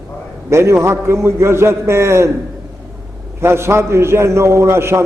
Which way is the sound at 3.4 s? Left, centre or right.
Right.